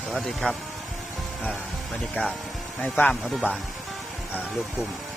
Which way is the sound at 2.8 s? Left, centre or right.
Centre.